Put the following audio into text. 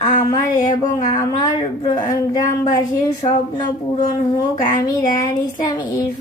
আমার এবং আমার গ্রামবাসীর স্বপ্ন পূরণ হোক। আমি রায়ান ইসলাম।